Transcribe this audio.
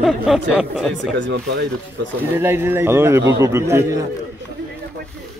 Tiens, tiens, c'est quasiment pareil de toute façon. Il est là, il est là. Ah non, il est beaucoup plus petit.